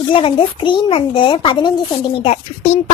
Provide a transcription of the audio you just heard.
இதில் வந்து ஸ்க்ரீன் வந்து 15 சென்டிமீட்டர், 15.